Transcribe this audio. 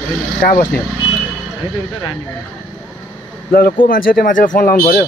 कहाँ बस्ने हो? ल ल, को मान्छे हो त्यो मान्छेलाई फोन लाउनु पऱ्यो।